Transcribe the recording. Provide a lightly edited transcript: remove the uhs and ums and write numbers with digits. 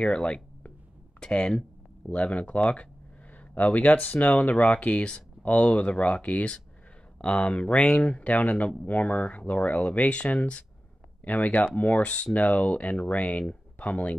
Here at like 10, 11 o'clock. We got snow in the Rockies, all over the Rockies. Rain down in the warmer lower elevations. And we got more snow and rain pummeling.